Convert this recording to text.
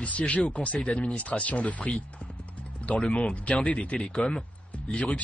Il siégeait au conseil d'administration de Free. Dans le monde guindé des télécoms, l'irruption